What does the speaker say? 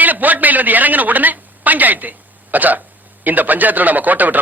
Boat மேல் வந்து இறங்குன உடனே பஞ்சாயத்து. மச்சான், இந்த பஞ்சாயத்துல நம்ம கோட்டை விட்டுற.